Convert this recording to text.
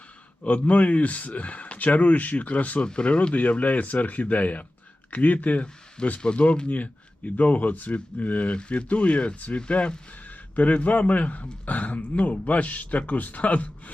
Одною із чаруючих красот природи являється орхідея. Квіти безподобні і довго квітує, цвіте. Перед вами, ну, бачите, таку стан.